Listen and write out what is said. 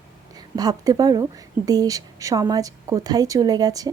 ভাবতে পারো দেশ সমাজ কোথায় চলে গেছে।